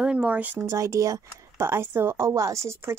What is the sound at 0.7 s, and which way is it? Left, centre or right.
Speech, right.